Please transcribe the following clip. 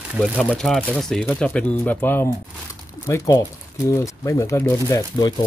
เหมือนธรรมชาติแล้วก็สีก็จะเป็นแบบว่า ไม่กรอบคือไม่เหมือนกับโดนแดดโดยตรง